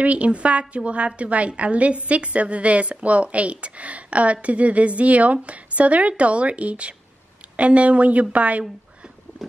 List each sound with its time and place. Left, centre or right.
0.0 s a woman's voice: right